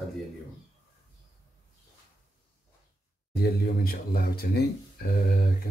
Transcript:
ديال اليوم ان شاء الله عاوتاني.